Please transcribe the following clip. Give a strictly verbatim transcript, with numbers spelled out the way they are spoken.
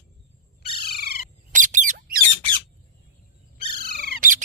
(no speech)